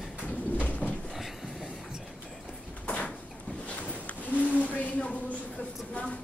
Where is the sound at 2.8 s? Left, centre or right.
Left.